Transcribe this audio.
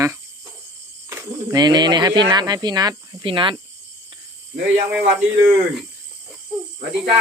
นี่ ให้พี่นัท ให้พี่นัท ให้พี่นัท เนยยังไม่หวัดดีเลย หวัดดีจ้า